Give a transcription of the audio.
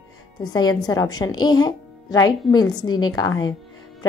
तो सही answer option A है, राइट मिल्स जी ने कहा है।